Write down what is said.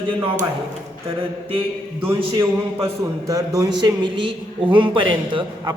जे नॉब आहे तर ते 200 ओहमपासून तर 200 मिली ओहमपर्यंत.